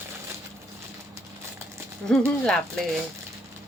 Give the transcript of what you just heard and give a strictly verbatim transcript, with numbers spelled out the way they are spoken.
หลับเลย